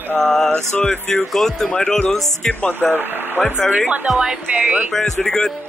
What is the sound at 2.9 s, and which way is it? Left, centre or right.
Speech, right.